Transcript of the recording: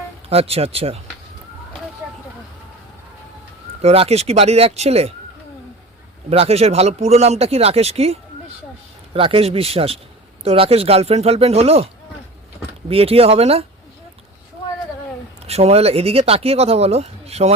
আচ্ছা আচ্ছা। তো রাকেশ কি বাড়ির এক ছেলে? রাকেশের ভালো পুরো নামটা কি? রাকেশ কি? বিশ্বাস। রাকেশ বিশ্বাস। তো রাকেশ গার্লফ্রেন্ড ফার্লফ্রেন্ড হলো? বিয়ে টিয়ে হবে না? সময় হলে এদিকে তাকিয়ে কথা বলো। সময়।